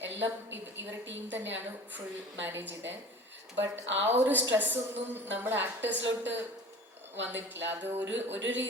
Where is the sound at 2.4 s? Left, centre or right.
Right.